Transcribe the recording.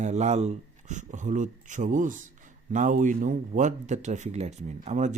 লাল, হলুদ, সবুজ। Now we know what the traffic lights mean. আমরা।